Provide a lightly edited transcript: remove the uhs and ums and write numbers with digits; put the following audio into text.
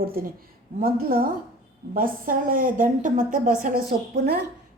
ಕೊಡ್ತೀನಿ. ಮೊದಲು ಬಸಳೆ ದಂಟು ಮತ್ತು ಬಸಳೆ ಸೊಪ್ಪನ್ನ.